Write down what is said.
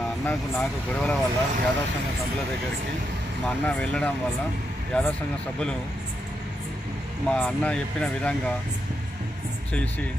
అన్నకు నాకు గొడవల వల్ల యాదవ సంఘ సభ్యుల దగ్గరికి మా అన్న వెళ్ళడం వల్ల యాదవ సంఘ సభ్యులు మా అన్న చెప్పిన విధంగా చేసి.